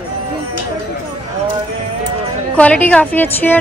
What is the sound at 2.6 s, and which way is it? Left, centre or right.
A woman's voice, centre.